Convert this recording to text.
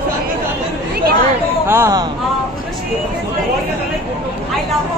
हाँ। Urvashi is very sweet. I love.